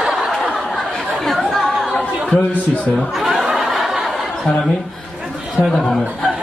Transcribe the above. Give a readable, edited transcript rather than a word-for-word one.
그럴 수 있어요. 사람이 살다 보면.